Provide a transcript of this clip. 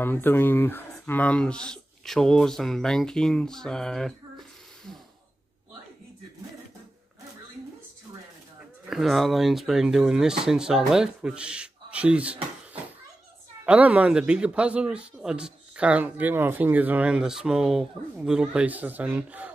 Doing Mum's chores and banking, so Arlene's been doing this since I left, which she's... I don't mind the bigger puzzles, I just can't get my fingers around the small little pieces, and